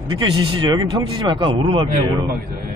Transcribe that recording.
느껴지시죠? 여긴 평지지만 약간 오르막이에요. 네, 오르막이죠. 예.